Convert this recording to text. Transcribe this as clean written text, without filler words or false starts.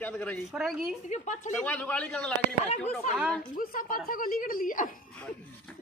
क्या करेगी? करेगी। ये पाछे तो जुगाली करने लग रही है, क्यों गुस्सा पाछे को लिकड़ लिया।